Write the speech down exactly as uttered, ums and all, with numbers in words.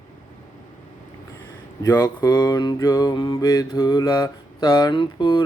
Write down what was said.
যখন জমবে ধুলা তানপুরা।